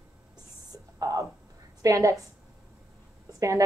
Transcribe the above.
Spandex.